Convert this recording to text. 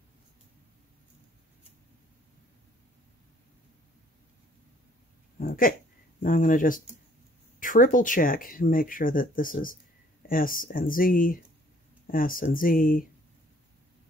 Okay, now I'm going to just triple check and make sure that this is S and Z, S and Z.